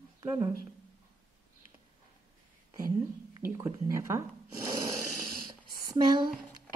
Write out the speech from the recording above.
No nose. Then you could never smell.